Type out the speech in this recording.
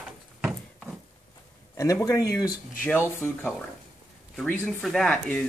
And then we're going to use gel food coloring. The reason for that is